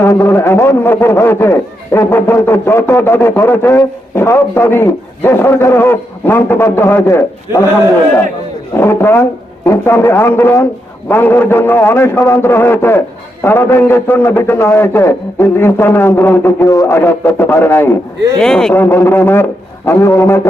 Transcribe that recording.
আন্দোলন এমন মকবুল হয়েছে, এই পর্যন্ত যত দাবি করেছে সব দাবি যে সরকার হোক মানতে বাধ্য হয়েছে, আলহামদুলিল্লাহ। সুতরাং ইসলামী আন্দোলন বাংলার জন্য অনেক ষড়যন্ত্র হয়েছে, তারা ভেঙ্গে চূর্ণ বিচূর্ণ হয়েছে, কিন্তু ইসলামী আন্দোলনকে কেউ আঘাত করতে পারে নাই। সুতরাং বন্ধুরা আমার, আমি ওলামায়ে।